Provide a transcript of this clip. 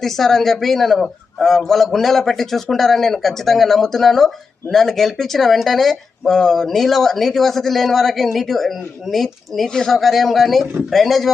ఇస్తారని చెప్పి నన్ను వాళ్ళ గుండెలో పెట్టి చూసుకుంటారని నేను ఖచ్చితంగా నమ్ముతున్నాను. నన్ను గెలిపించిన వెంటనే నీటి వసతి లేని వారికి నీటి సౌకర్యం కానీ, డ్రైనేజ్.